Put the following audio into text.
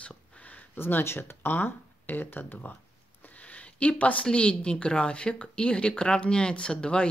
Значит, а это 2. И последний график. Y равняется 2.